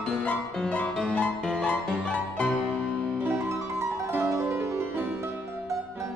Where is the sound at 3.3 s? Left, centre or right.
Right.